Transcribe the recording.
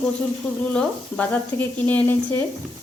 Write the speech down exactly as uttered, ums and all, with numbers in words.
কচুর ফুলগুলো বাজার থেকে কিনে এনেছে।